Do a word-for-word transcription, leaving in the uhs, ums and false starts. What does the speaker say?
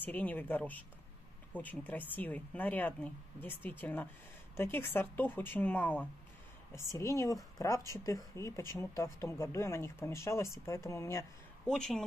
Сиреневый горошек. Очень красивый, нарядный, действительно. Таких сортов очень мало. Сиреневых, крапчатых, и почему-то в том году я на них помешалась, и поэтому у меня очень